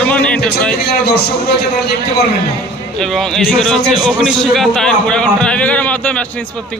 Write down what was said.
Enterprise. যারা দর্শক রয়েছে তারা দেখতে পারবেন না। এবং এদিকে রয়েছে অগ্নিশিখা তাহিরপুর। এখন ট্রাইব্রেকারের মাধ্যমে ম্যাচটি নিষ্পত্তি।